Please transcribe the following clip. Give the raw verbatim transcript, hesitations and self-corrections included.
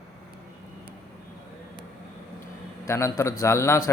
त्यानंतर जालनासाठी.